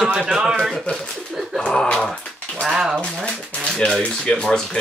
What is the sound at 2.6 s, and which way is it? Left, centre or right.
Speech, centre.